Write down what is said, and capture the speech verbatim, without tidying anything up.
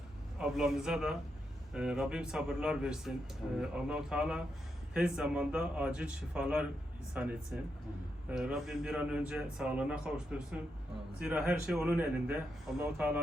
Ablamıza da e, Rabbim sabırlar versin. E, Allahu Teala tez zamanda acil şifalar ihsan etsin. E, Rabbim bir an önce sağlığına kavuştursun. Zira her şey onun elinde. Allahu Teala.